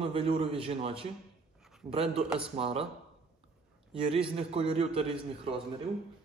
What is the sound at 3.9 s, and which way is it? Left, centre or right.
A man's voice, right.